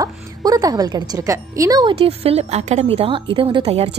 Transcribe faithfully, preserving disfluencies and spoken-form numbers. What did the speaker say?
ஒரு தகவல் கிடைச்சிருக்கு. Innovative film academy தான் இதை வந்து தயாரிச்சு.